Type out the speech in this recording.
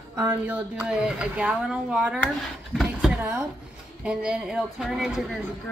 You'll do it a gallon of water, mix it up, and then it'll turn into this.